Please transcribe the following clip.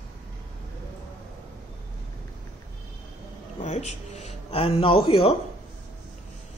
Right, and now here.